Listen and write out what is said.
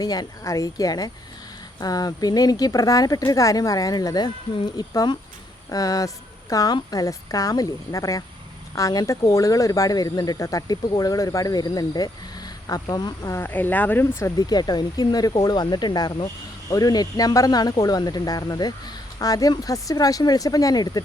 ഞാൻ അറിയിക്കുകയാണ്. പിന്നെ എനിക്ക് പ്രധാനപ്പെട്ടൊരു കാര്യം പറയാനുള്ളത്, ഇപ്പം സ്കാമില്ലേ, എന്താ പറയുക, അങ്ങനത്തെ കോളുകൾ ഒരുപാട് വരുന്നുണ്ട് കേട്ടോ. തട്ടിപ്പ് കോളുകൾ ഒരുപാട് വരുന്നുണ്ട്. അപ്പം എല്ലാവരും ശ്രദ്ധിക്കുക കേട്ടോ. എനിക്കിന്നൊരു കോള് വന്നിട്ടുണ്ടായിരുന്നു. ഒരു നെറ്റ് നമ്പറിൽ നിന്നാണ് കോള് വന്നിട്ടുണ്ടായിരുന്നത്. ആദ്യം ഫസ്റ്റ് പ്രാവശ്യം വിളിച്ചപ്പോൾ ഞാൻ എടുത്തിട്ടില്ല.